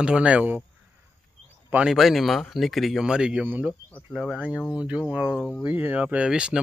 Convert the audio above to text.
વાંધો ના આવ્યો, પાણી પાઈને એમાં નીકળી ગયો, મરી ગયો મૂંડો. એટલે હવે અહીંયા હું જોઉં, આપણે 20.